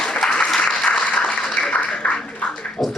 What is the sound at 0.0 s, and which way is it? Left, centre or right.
Applause, left.